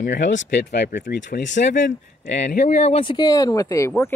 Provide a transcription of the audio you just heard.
I'm your host, Pit Viper 327, and here we are once again with a work